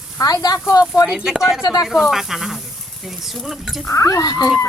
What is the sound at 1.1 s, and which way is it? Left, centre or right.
Speech, centre.